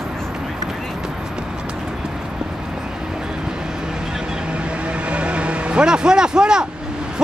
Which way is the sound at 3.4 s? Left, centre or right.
Centre.